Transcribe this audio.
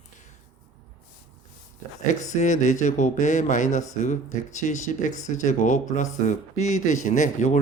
X의 4제곱에 마이너스 170x제곱 플러스 b 대신에 요걸